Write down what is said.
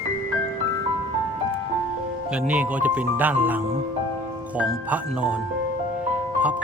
และนี่ก็จะเป็นด้านหลัง ของพระนอน พระ